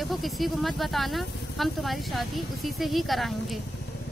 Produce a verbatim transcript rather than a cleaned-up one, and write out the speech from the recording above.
देखो किसी को मत बताना, हम तुम्हारी शादी उसी से ही कराएंगे।